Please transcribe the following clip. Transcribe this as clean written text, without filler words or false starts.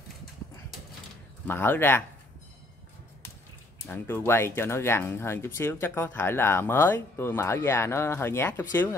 Mở ra. Đặng tôi quay cho nó gần hơn chút xíu, chắc có thể là mới tôi mở ra nó hơi nhát chút xíu.